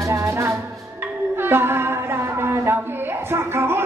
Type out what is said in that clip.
Se acabó.